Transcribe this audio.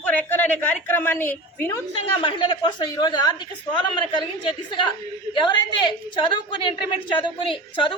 రెక్కలు అనే కార్యక్రమాన్ని వినూత్నంగా మహిళల కోసం ఈరోజు ఆర్థిక స్వావలంబన కలిగించే దిశగా ఎవరైతే చదువుకుని ఇంటర్మీడియట్ చదువుకుని చదువు.